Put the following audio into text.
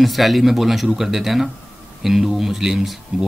Rally में बोलना शुरू कर देते हैं ना, हिंदू मुस्लिम्स।